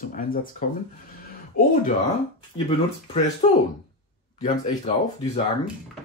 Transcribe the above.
Zum Einsatz kommen. Oder ihr benutzt Prestone. Die haben es echt drauf. Die sagen,